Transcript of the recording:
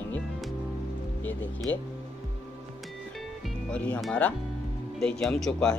ये देखिए, और ये हमारा दही जम चुका है।